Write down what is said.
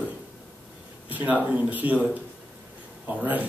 If you're not beginning to feel it already.